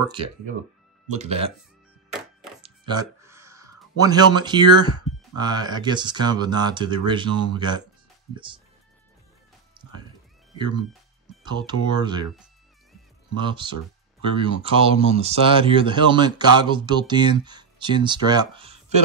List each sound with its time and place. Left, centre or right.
1.1 s speech: centre
2.6 s speech: centre
9.8 s music: centre
11.4 s speech: centre
13.4 s speech: centre